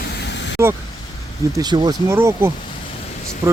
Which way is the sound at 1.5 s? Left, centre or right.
Centre.